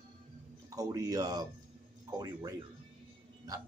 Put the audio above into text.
Cody Rader, not